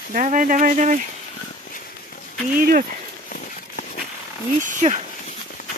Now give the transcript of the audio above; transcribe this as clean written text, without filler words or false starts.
Давай, давай, давай. Вперед. Еще.